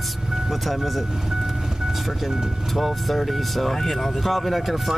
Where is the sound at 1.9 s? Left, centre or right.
Centre.